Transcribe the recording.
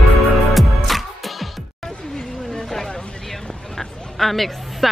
I'm excited.